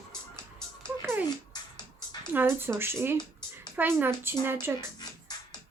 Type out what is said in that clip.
Okej. No i cóż, i fajny odcineczek.